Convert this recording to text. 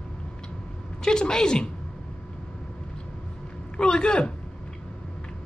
It's amazing. Really good.